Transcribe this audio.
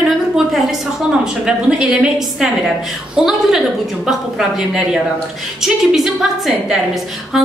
Ömür boyu pəhriz saxlamamışam və bunu eləmək istəmirəm. Ona görə də bu gün bax bu problemlər yaranır. Çünki bizim pasientlərimiz.